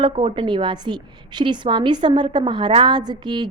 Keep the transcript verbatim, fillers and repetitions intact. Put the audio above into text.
Coat निवासी श्री स्वामी समर्थ महाराज की.